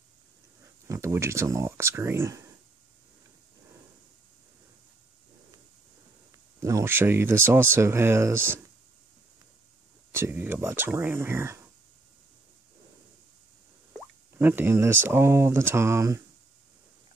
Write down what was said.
Got the widgets on the lock screen. Now I'll show you this also has 2 gigabytes of RAM here. I have to end this all the time.